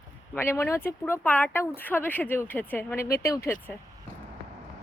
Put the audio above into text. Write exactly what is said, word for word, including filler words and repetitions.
মানে মনে হচ্ছে পুরো পাড়াটা উৎসবে সেজে উঠেছে, মানে মেতে উঠেছে।